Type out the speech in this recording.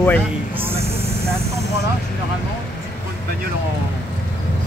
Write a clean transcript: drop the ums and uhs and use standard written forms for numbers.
Pendant la course, c'est à cet endroit-là, généralement, tu prends une bagnole en.